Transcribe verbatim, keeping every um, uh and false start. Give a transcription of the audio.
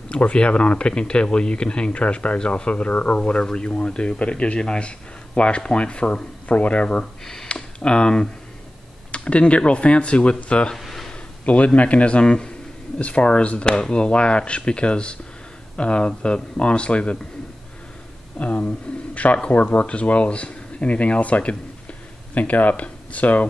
Or if you have it on a picnic table, you can hang trash bags off of it or, or whatever you want to do. But it gives you a nice lash point for, for whatever. Um, I didn't get real fancy with the, the lid mechanism as far as the, the latch, because uh, the honestly the um, shock cord worked as well as anything else I could think up. So.